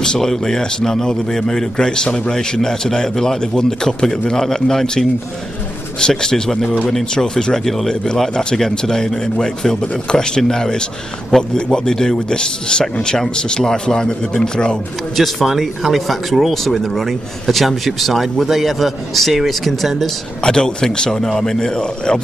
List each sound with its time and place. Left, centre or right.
0.0 s a man's voice: centre
7.3 s speech: centre
7.6 s a man's voice: centre
7.9 s a man's voice: centre
15.1 s speech: centre
20.4 s a man's voice: centre